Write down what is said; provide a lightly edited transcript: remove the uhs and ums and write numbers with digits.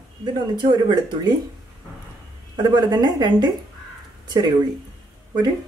ഇതിനൊന്നിച്ച് ഒരു വെളുത്തുള്ളി, അതുപോലെ തന്നെ 2 ചെറിയുള്ളി, ഒരു